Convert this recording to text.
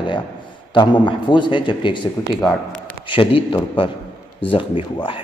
गया, ताहम महफूज है, जबकि एक सिक्योरिटी गार्ड शदीद तौर पर ज़ख्मी हुआ है।